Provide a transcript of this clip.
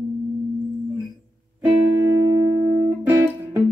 (no speech)